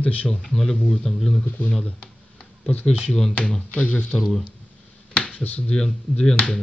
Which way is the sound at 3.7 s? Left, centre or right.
Left.